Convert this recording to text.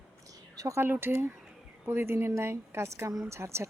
সকাল উঠে প্রতিদিনের ন্যায় কাজকাম ঝাড়।